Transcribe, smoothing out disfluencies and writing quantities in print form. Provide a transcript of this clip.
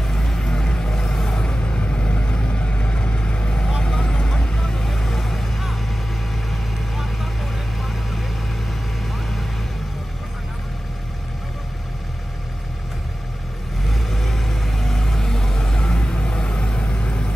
(no speech)